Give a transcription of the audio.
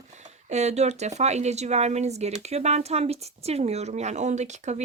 4 defa ilacı vermeniz gerekiyor. Ben tam bitirtmiyorum. Yani 10 dakika.